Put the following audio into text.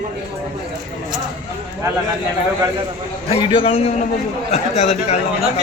Video काढून घेऊ ना बाबू, त्यासाठी काढला.